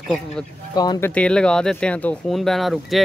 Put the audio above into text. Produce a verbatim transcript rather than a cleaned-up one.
कान पे तेल लगा देते हैं तो खून बहना रुक जाए।